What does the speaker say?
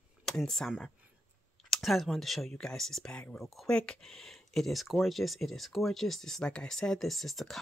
in summer. So I just wanted to show you guys this bag real quick. It is gorgeous. It is gorgeous. This, like I said, this is the